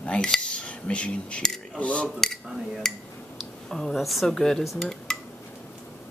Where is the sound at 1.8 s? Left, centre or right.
Left.